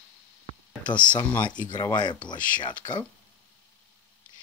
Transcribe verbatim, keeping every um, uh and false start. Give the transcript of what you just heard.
Это сама игровая площадка.